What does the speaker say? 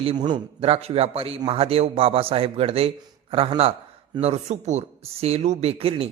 म्हणून द्राक्ष व्यापारी महादेव बाबासाहेब गडदे, राहणार नरसूपूर, सेलू बेकिरणी.